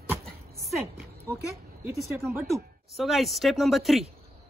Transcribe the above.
Same. Okay, iti step number 2. So guys, step number 3.